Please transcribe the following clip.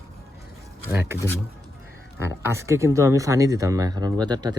রাখি দেবো। আর আজকে কিন্তু আমি পানি দিতাম না, কারণ ওয়েদারটা।